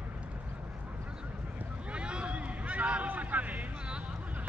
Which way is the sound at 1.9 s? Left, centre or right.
Right.